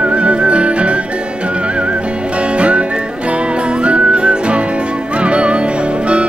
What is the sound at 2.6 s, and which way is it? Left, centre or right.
Music, right.